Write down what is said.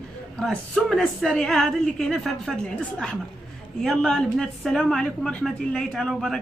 راه السمنة السريعة هذا اللي كاينه في هذا العدس الأحمر. يلا البنات، السلام عليكم ورحمة الله تعالى وبركاته.